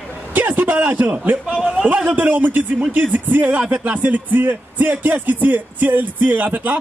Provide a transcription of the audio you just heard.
Kiyès ki bay lajan? Ou pa janm tande yon moun ki di, moun ki di tiye ravèt la, se li ki tiye, kiyès ki tiye ravèt la?